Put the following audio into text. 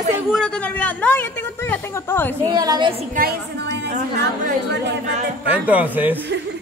Seguro que no olvidado. No, ya tengo todo, ya tengo todo. Sí, a la vez si cállense, no vayan a decir nada, porque solo les falta el pan. Entonces.